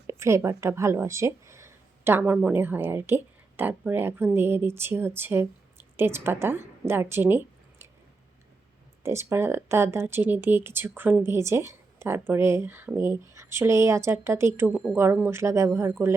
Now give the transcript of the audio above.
ফ্লেভারটা ভালো আসে, এটা আমার মনে হয় আর কি। তারপরে এখন দিয়ে দিচ্ছি হচ্ছে তেজপাতা, দারচিনি। তেজপাতা দারচিনি দিয়ে কিছুক্ষণ ভেজে তারপরে আমি আসলে এই আচারটাতে একটু গরম মশলা ব্যবহার করলে।